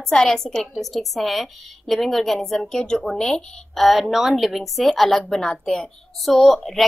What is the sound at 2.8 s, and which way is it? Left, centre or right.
A woman's voice, centre.